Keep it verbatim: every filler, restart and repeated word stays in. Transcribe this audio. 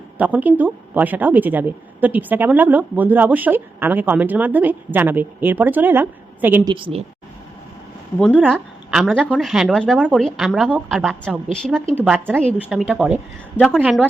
তখন কিন্তু পয়সাটাও বেঁচে যাবে। তো টিপসটা কেমন লাগলো বন্ধুরা অবশ্যই আমাকে কমেন্টের মাধ্যমে জানাবে। এরপরে চলে এলাম সেকেন্ড টিপস নিয়ে। বন্ধুরা, আমরা যখন হ্যান্ড ওয়াশ ব্যবহার করি, আমরা হোক আর বাচ্চা হোক, বেশিরভাগ কিন্তু বাচ্চারা এই দুষ্টামিটা করে। যখন হ্যান্ড ওয়াশ।